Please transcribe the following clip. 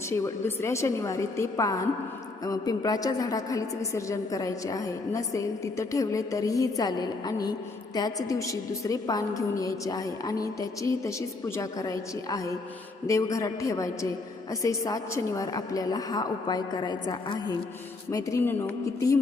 दुसऱ्या शनिवारी ते पान पिंपळाच्या झाडाखालीच विसर्जन करायचे आहे. नसेल तिथं ठेवले तरीही चालेल. आणि त्याच दिवशी दुसरे पान घेऊन यायचे आहे आणि त्याचीही तशीच पूजा करायची आहे, देवघरात ठेवायचे. असे 7 शनिवार आपल्याला हा उपाय करायचा आहे. मैत्रिणींनो, कितीही.